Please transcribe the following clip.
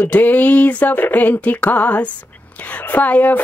Days of Pentecost. Fire.